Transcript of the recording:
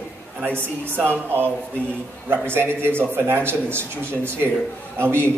And I see some of the representatives of financial institutions here, and we